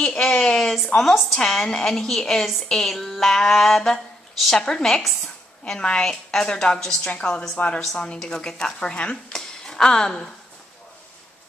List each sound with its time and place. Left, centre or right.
0.0 s a woman's voice: centre
5.8 s a woman's voice: centre